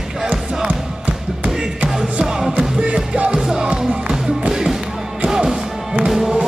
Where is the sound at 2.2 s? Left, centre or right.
Centre.